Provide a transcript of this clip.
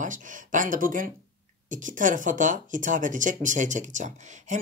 Ben de bugün iki tarafa da hitap edecek bir şey çekeceğim. Hem